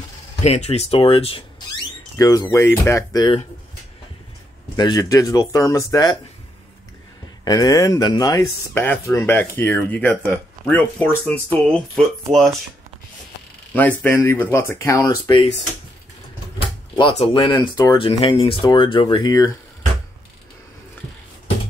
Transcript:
Pantry storage goes way back there. There's your digital thermostat. And then the nice bathroom back here. You got the real porcelain stool, foot flush. Nice vanity with lots of counter space. Lots of linen storage and hanging storage over here.